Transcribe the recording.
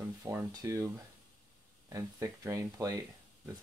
Form tube and thick drain plate. This